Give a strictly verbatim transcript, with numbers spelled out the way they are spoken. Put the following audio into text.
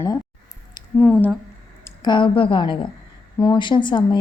മൂന്ന്. കഅബ കാണുക. മോശം സമയം.